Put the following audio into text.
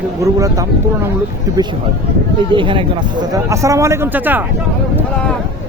গরুগুলোর দাম তুলনামূলক একটু বেশি হয়। এই যে এখানে একজন আছে চাচা। আসসালামু আলাইকুম চাচা।